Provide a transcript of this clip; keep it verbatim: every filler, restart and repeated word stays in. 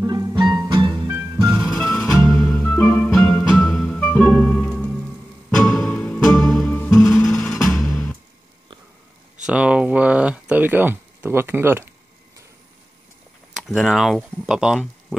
So uh, there we go, they're working good. They're now bob on.